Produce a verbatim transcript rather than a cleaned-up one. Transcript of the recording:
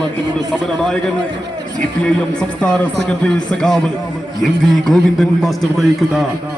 കേരളത്തിന്റെ സമരനായകൻ C P I M സംസ്ഥാന secretary സഖാവ് M V Govindan master നയിക്കുന്ന.